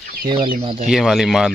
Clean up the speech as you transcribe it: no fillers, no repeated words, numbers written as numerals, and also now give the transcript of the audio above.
ये वाली मादा। ये वाली मादा।